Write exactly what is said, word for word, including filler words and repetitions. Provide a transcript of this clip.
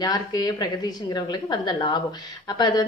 யாருக்கு? பிரகதீஷ்ங்கிறவங்களுக்கு வந்த லாபம். அப்போ அது வந்து.